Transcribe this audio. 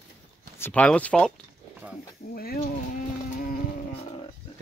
It's the pilot's fault? Well.